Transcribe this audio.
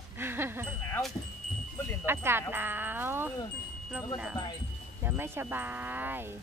มันหนาว มันเล่นดอก อากาศหนาว เออ ลมหนาว แล้วไม่สบาย เดี๋ยวไม่สบาย